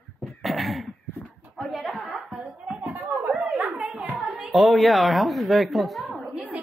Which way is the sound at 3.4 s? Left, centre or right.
Centre.